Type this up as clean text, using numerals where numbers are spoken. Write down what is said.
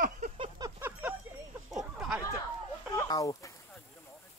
好大隻。